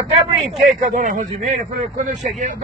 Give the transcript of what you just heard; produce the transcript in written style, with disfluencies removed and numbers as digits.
Até brinquei com a dona Rosimeire, falei, quando eu cheguei,